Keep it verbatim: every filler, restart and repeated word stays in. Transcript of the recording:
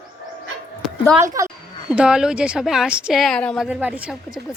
দল কাল দল ওই যে সবে আসছে, আর আমাদের বাড়ি সব কিছু।